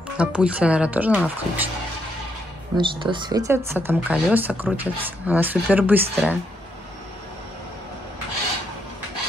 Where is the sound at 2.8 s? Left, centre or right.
Centre.